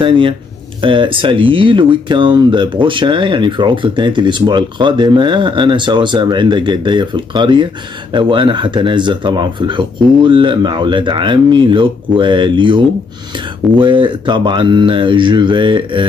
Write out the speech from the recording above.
ثانية. Salut، le week-end prochain، يعني في عطلة نهاية الأسبوع القادمة، أنا سأذهب عند جدي في القرية، وأنا هتنزه طبعا في الحقول مع أولاد عمي لوك وليو، وطبعا je vais.